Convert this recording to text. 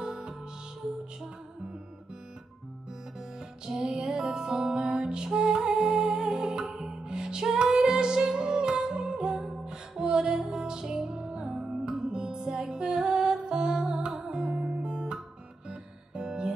梳妆。这夜的风儿吹，吹得心痒痒。我的情郎，你在何方？